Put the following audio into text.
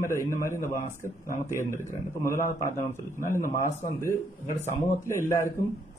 என்ன மாதிரி இந்த மாஸ்க்கை நாங்கள் தேர்ந்தெடுக்கிறோம். இப்போ முதலாவது பார்த்தோம்னு சொல்லி சொன்னால், இந்த மாஸ்க் வந்து எங்களோட சமூகத்தில் எல்லாருக்கும்